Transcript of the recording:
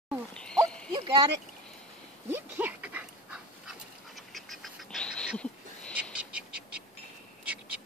Oh, you got it. You here, come on.